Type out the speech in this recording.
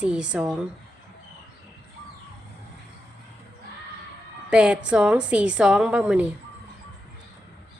42 8242 บ่มื้อนี้